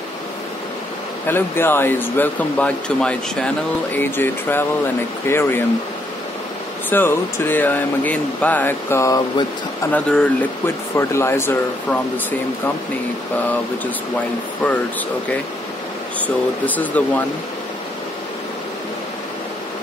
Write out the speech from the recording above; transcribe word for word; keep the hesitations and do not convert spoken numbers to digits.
Hello guys, welcome back to my channel A J Travel and Aquarium. So today I am again back uh, with another liquid fertilizer from the same company, uh, which is Wild Ferts. Okay, so this is the one.